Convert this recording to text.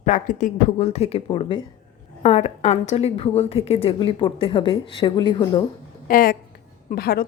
প্রাকৃতিক ভূগোল থেকে পড়বে। আর আঞ্চলিক ভূগোল থেকে যেগুলি পড়তে হবে সেগুলি হলো: ১. ভারত।